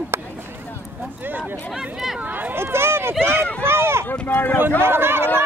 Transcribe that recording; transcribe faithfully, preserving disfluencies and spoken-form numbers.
It's in, it's in, play it! Good, Mario. Go!